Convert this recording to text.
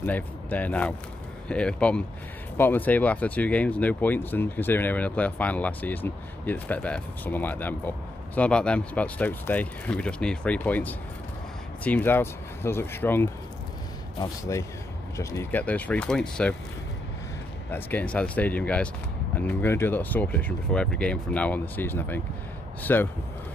And they're now bottom of the table after 2 games, no points, and considering they were in the playoff final last season, you'd expect better from someone like them. But it's not about them, it's about Stoke today, and we just need 3 points. The team's out, does look strong. Obviously, we just need to get those 3 points. So let's get inside the stadium, guys, and we're going to do a little score prediction before every game from now on this season, I think. So.